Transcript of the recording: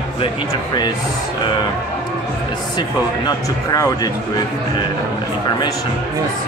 The interface is simple, not too crowded with information. Yes.